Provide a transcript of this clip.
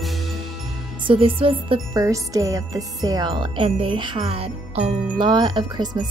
So this was the first day of the sale, and they had a lot of Christmas